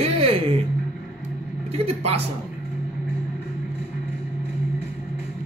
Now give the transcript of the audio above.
¿A ti qué te pasa?